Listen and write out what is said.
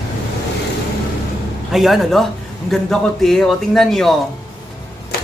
Ayan, alo. Ang ganda ko, te. O, tingnan nyo.